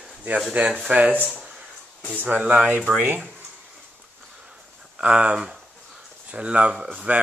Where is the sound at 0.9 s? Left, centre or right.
Right.